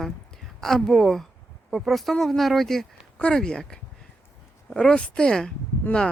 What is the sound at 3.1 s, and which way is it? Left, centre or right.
Speech, centre.